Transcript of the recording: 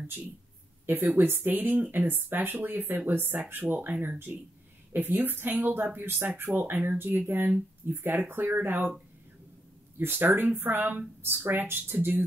If it was dating, and especially if it was sexual energy. If you've tangled up your sexual energy again, you've got to clear it out. You're starting from scratch to do